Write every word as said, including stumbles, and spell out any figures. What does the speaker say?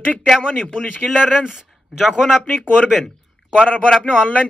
ঠিক তেমনই police clearance যখন আপনি করবেন, করার পর আপনি অনলাইন।